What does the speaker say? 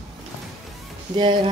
Dia.